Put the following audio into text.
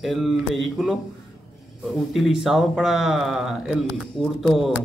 El vehículo utilizado para el hurto.